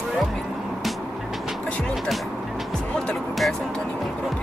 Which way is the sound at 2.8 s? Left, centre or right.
Centre.